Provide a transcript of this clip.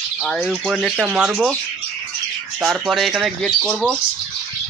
আর এই উপরে নেটটা মারবো, তারপরে এখানে গেট করব।